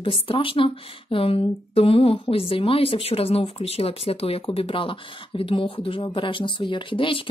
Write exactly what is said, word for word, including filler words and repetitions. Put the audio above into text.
Безстрашна, тому ось займаюся. Вчора знову включила після того, як обібрала від моху дуже обережно свої орхідеєчки.